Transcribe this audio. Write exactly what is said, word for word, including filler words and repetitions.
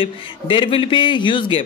There will be a huge gap.